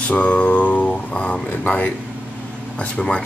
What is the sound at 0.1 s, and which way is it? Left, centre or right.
Mantra, left.